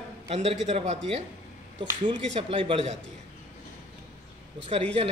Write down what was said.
अंदर की तरफ आती है तो फ्यूल की सप्लाई बढ़ जाती है। उसका रीज़न।